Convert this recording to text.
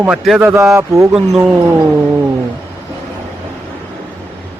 മറ്റേതതാ പോകുന്നു.